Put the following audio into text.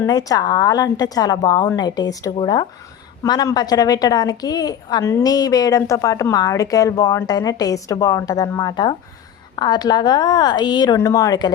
ఉన్నాయి. చాలా అంటే చాలా బాగున్నాయి టేస్ట్ కూడా. మనం పచ్చడి పెట్టడానికి అన్నీ వేయడంతో పాటు మామిడికాయలు బాగుంటాయనే టేస్ట్ బాగుంటుంది అన్నమాట. అట్లాగా ఈ రెండు మామిడికాయలు.